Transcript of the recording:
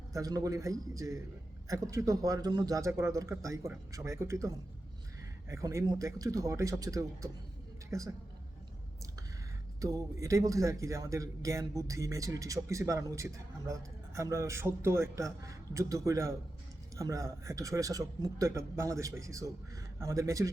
তার জন্য বলি ভাই যে একত্রিত হওয়ার জন্য যা যা করা দরকার তাই করেন, সবাই একত্রিত হন। এখন এই মুহূর্তে একত্রিত হওয়াটাই সবচেয়ে উত্তম, ঠিক আছে? তো এটাই বলতে চাই আর কি যে আমাদের জ্ঞান, বুদ্ধি, ম্যাচুরিটি সব কিছু বাড়ানো উচিত। আমরা আমরা সত্য একটা যুদ্ধ কইরা আমরা একটা স্বৈরশাসক মুক্ত একটা বাংলাদেশ পাইছি। সো আমাদের ম্যাচুরিটি।